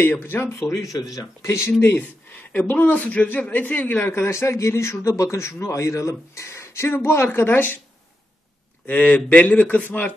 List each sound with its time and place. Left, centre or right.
0.0 s a man's voice: left
1.7 s a man's voice: left
8.8 s a man's voice: left